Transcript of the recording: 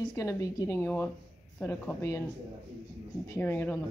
He's going to be getting your photocopy and comparing it on the